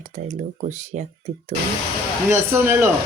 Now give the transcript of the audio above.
ಇದ್ಲು, ಖುಷಿ ಆಗ್ತಿತ್ತು. ನಿನ್ನ ಹೆಸರು ಹೇಳು.